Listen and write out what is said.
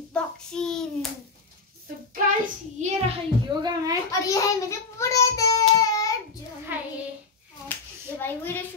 Boxing. तो guys ये रहा योगा मैट और ये है मेरे ब्रदर जो हाय। ये भाई वीडियो।